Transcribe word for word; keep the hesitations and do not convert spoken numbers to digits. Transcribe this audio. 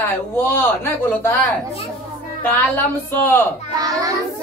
है वो नहीं गोल होता है। तालम स।